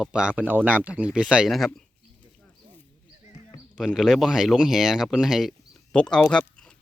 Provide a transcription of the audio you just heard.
ปลาเพิ่นเอาน้ำจากนี้ไปใส่นะครับ เพิ่นก็เลยบ่ให้ลงแหครับเพิ่นให้ตกเอาครับ